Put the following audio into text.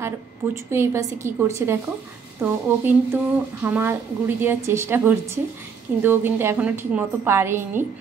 আর পুচকু এই পাশে কি করছে দেখো, তো ও কিন্তু হামাগুড়ি দেওয়ার চেষ্টা করছে, কিন্তু ও কিন্তু এখনও ঠিক মতো পারেইনি।